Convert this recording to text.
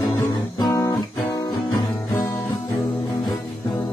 (no speech)